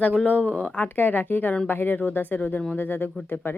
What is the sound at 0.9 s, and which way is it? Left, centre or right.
A woman's voice, left.